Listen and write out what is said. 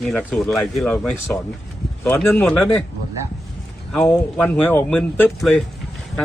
มีหลักสูตรอะไรที่เราไม่สอน สอนจนหมดแล้วเนี่ย หมดแล้ว เอาวันหวยออกมึนตึ๊บเลย